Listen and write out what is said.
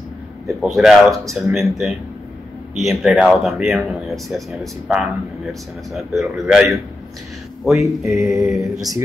De posgrado especialmente, y en pregrado también, en la Universidad Señor de Sipán, en la Universidad Nacional Pedro Ruiz Gallo. Hoy recibí